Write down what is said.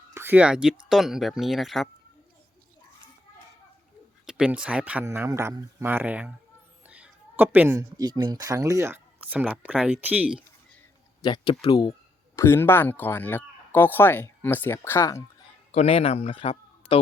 เพื่อยึดต้นแบบนี้นะครับ จะเป็นสายพันธุ์น้ำดำมาแรง ก็เป็นอีกหนึ่งทางเลือกสำหรับใครที่ อยากจะปลูกพื้นบ้านก่อนแล้วก็ค่อยมาเสียบข้าง ก็แนะนำนะครับ